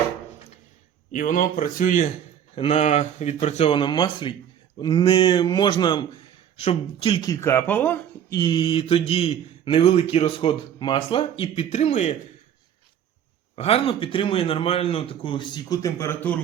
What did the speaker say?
І воно працює на відпрацьованому маслі. Не можна, щоб тільки капало, і тоді невеликий розход масла і підтримує, гарно підтримує нормальну таку стійку температуру.